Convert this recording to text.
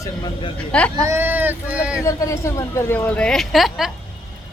बंद कर दिया. इधर का रिएक्शन बंद कर दिया बोल रहे हैं.